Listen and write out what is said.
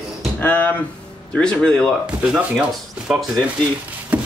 There isn't really a lot. There's nothing else. The box is empty.